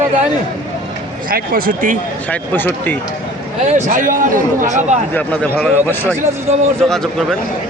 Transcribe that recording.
60-65। 60-65। যদি আপনাদের ভালো লাগে অবশ্যই যোগাযোগ করবেন।